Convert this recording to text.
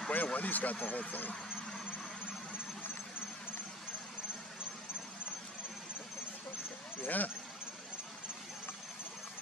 Well, Wendy's got the whole thing. Yeah.